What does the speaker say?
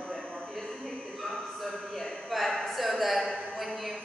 Bit more. If he doesn't take the jump, so be it. But so that when you